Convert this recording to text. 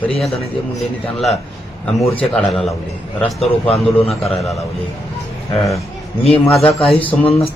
तरी या धनंजय मुंडेंनी त्यांना मोर्चे काढायला लावले, रस्ता रोको आंदोलनं करायला लावले. मी माझा काही संबंध.